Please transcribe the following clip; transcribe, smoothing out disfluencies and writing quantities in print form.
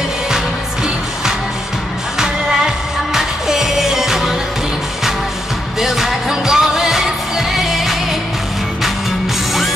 Can't even speak about it. I'm alive, I'm my head. Don't wanna think about it. Feels like I'm going insane.